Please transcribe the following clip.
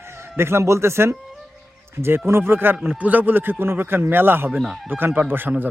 দেখলাম বলতেছেন যে কোনো প্রকার মানে পূজা উপলক্ষে কোনো প্রকার মেলা হবে না, দোকানপাট বসানো যাবে।